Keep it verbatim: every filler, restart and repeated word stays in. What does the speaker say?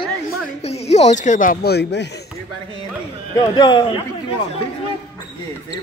You always care about money, man. Everybody hands in. Duh, duh. You are Benjamin? Yes.